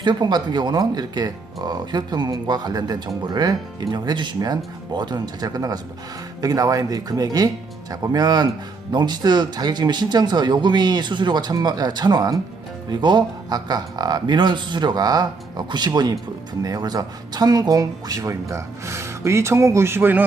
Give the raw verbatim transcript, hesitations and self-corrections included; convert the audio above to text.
휴대폰 같은 경우는 이렇게 어, 휴대폰과 관련된 정보를 입력을 해주시면 모든 절차가 끝난 것 같습니다. 여기 나와 있는 금액이, 자, 보면 농지취득 자격증 신청서 요금이 수수료가 천 원, 그리고 아까 아, 민원 수수료가 구십 원이 붙네요. 그래서 천구십 원입니다. 이 천구십 원은